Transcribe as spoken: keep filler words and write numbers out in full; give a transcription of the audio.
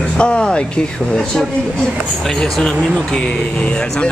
Ay, qué hijo de puta. Esos son los mismos que alzaron.